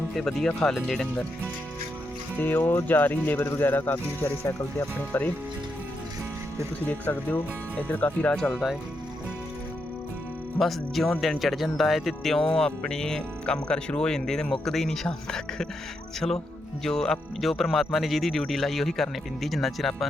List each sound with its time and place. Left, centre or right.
0.2 s speech: centre
2.4 s speech: left
6.8 s speech: left
8.5 s speech: centre
10.6 s speech: centre
16.8 s speech: centre